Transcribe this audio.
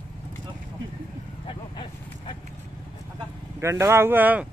डंडवा हुआ।